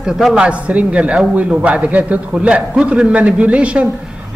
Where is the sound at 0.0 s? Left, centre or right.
Centre.